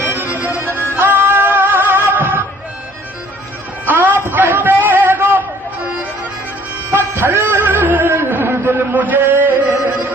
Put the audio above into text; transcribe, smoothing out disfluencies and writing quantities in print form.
आप कहते हो पत्थर दिल मुझे।